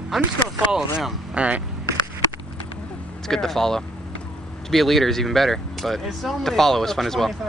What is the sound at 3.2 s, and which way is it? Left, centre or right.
Speech, centre.